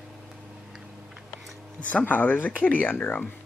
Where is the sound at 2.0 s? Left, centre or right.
Left.